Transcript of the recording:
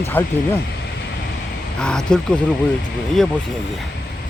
잘 되면 될 것으로 보여지고요. 이게 보세요. 이게.